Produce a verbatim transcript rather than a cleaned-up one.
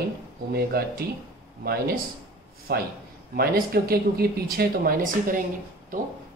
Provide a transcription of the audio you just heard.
Omega t minus phi. Minus क्यों किया? क्योंकि ये पीछे है तो माइनस ही करेंगे। तो।